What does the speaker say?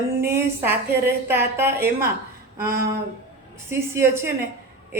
બંને સાથે રહેતા હતા. એમાં શિષ્ય છે ને.